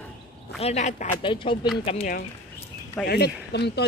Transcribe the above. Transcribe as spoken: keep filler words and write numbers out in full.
我拉大隊操兵咁樣，ไปอีก 有拎咁多。